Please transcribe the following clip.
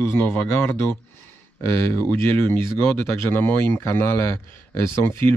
Z Nowogardu udzielił mi zgody, także na moim kanale są filmy.